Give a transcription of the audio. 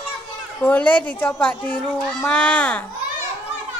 Boleh dicoba di rumah.